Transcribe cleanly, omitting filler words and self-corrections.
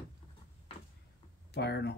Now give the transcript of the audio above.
Fire in the